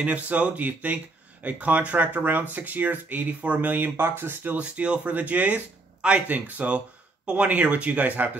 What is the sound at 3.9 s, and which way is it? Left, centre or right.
Speech, right.